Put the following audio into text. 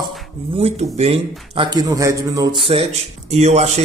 Muito bem aqui no Redmi Note 7 e eu achei